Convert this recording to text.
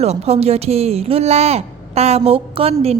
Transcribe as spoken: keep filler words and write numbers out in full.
หลวงพรหมโยธี รุ่นแรก ตามุกก้นดิน